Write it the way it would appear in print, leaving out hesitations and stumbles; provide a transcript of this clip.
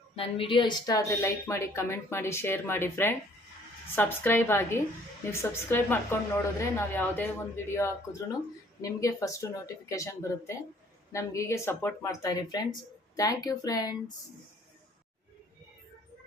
ನನ್ನ ವಿಡಿಯೋ ಇಷ್ಟ ಆದರೆ ಲೈಕ್ ಮಾಡಿ, ಕಮೆಂಟ್ ಮಾಡಿ, ಶೇರ್ ಮಾಡಿ ಫ್ರೆಂಡ್. ಸಬ್ಸ್ಕ್ರೈಬ್ ಆಗಿ. ನೀವು ಸಬ್ಸ್ಕ್ರೈಬ್ ಮಾಡ್ಕೊಂಡು ನೋಡಿದ್ರೆ ನಾವು ಯಾವುದೇ ಒಂದು ವಿಡಿಯೋ ಹಾಕಿದ್ರೂ ನಿಮಗೆ ಫಸ್ಟು ನೋಟಿಫಿಕೇಷನ್ ಬರುತ್ತೆ. ನಮ್ಗೆ ಹೀಗೆ support ಮಾಡ್ತಾಯಿರಿ friends. Thank you friends.